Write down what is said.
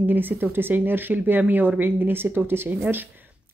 جنيه 96 قرش، البيع 140 جنيه 96 قرش.